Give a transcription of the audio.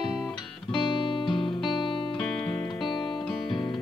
(no speech)